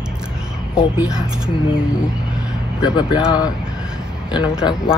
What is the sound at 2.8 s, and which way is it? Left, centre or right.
Speech, centre.